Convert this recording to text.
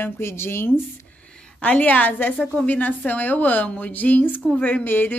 E jeans. Aliás, essa combinação eu amo, jeans com vermelho.